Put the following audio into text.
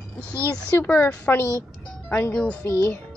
He's super funny and goofy.